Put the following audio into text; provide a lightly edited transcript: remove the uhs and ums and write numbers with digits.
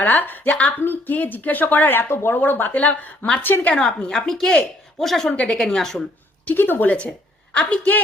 যে আপনি কে জিজ্ঞাসা করার, এত বড় বড় বাতেলা মারছেন কেন আপনি? আপনি কে? প্রশাসনকে ডেকে নিয়ে আসুন। ঠিকই তো বলেছে। আপনি কে?